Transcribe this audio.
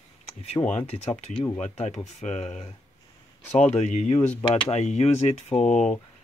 If you want, it's up to you what type of solder you use, but I use it for